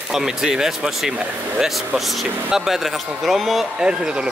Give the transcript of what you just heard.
Μιτζή, δες πώς είμαι, δες πώς είμαι. Τσάμπα έτρεχα στον δρόμο, έρχεται το.